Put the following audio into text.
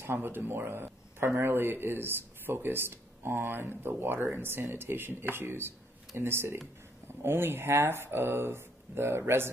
Tombo Demora primarily is focused on the water and sanitation issues in the city. Only half of the residents.